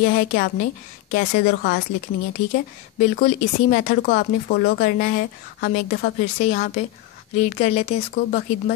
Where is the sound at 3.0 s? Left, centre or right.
Left.